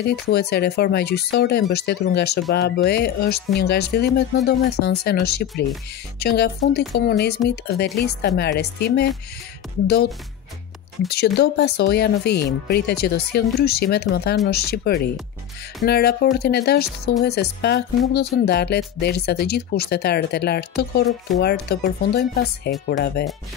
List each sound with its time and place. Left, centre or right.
0.0 s speech: left
11.1 s speech: left